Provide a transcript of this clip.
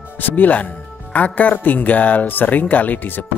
9. Akar tinggal seringkali disebut